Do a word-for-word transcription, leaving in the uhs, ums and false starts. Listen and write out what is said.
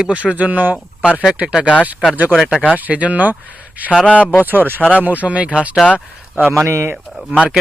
পশুর জন্য পারফেক্ট একটা ঘাস, কার্যকর একটা ঘাস। সেই জন্য সারা বছর সারা মৌসুমে ঘাসটা আহ, মানে মার্কেট।